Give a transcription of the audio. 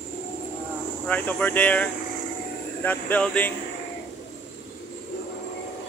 Right over there, that building.